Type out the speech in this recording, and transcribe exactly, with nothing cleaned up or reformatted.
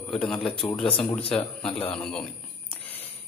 ഒരു നല്ല ചൂട് രസം കുടിച്ചാൽ നല്ലതാണെന്ന് തോന്നി.